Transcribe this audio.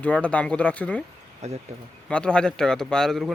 জোড়াটার দাম কত রাখছো তুমি? 1000 টাকা। মাত্র 1000 টাকা। তো পায়রা দুটো।